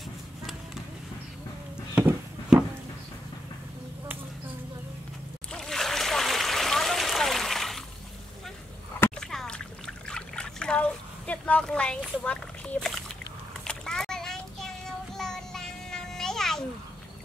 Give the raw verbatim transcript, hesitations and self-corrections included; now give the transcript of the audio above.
ដល់ចិត្តដល់កន្លែងសុវត្ថិភាព ដល់កន្លែងចាំនៅលើឡាននៅនេះហើយ។